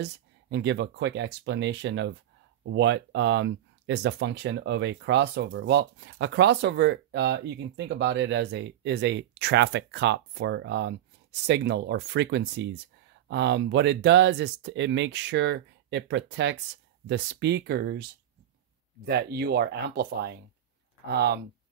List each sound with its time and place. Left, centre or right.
0.0 s speech: right
19.0 s speech: right